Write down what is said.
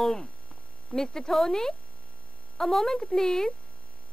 Mr. Tony? A moment, please.